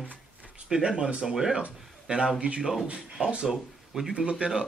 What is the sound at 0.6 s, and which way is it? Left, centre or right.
A man's voice, centre.